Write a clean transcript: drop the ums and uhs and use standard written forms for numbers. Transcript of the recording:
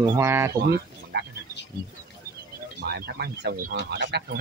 Người Hoa khủng nhất. Bằng đất hả? Mà em thắc mắc sao người Hoa họ đắp đất không?